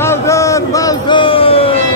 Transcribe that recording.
Malta, Malta.